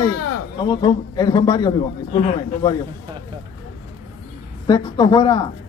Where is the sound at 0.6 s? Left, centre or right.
Centre.